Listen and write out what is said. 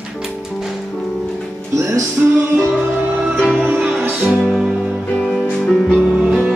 Bless the Lord, oh my soul.